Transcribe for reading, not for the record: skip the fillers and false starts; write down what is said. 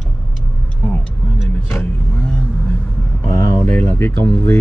Ồ, đây là chơi quá. Wow, đây là cái công viên.